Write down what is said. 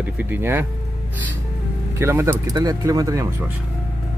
DVD-nya. Kilometer, kita lihat kilometernya Mas Bos.